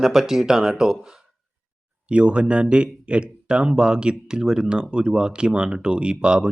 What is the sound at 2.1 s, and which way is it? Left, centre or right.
Speech, right.